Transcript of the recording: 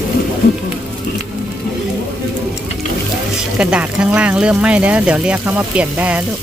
กระดาษข้างล่างเริ่มไหม้แล้ว เดี๋ยวเรียกเขามาเปลี่ยนได้แล้วลูก